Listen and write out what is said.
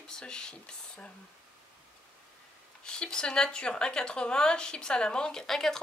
Chips. Chips nature 1,80, chips à la mangue 1,80.